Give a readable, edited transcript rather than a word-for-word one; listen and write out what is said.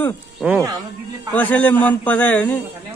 कसैले मन परायो भने।